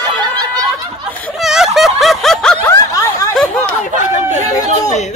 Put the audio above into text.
Ai, ai.